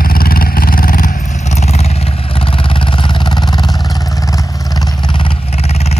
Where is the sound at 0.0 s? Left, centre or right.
Left.